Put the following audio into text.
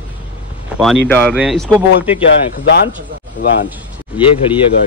पानी डाल रहे हैं। इसको बोलते क्या है? खजांच। खजांच। ये खड़ी है गाड़ी।